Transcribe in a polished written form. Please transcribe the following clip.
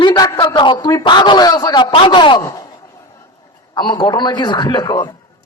তুমি ডাক্তার দেখো, তুমি পাগল হয়ে আছো গা, পাগল। আমার ঘটনা কিছু কইলে কর।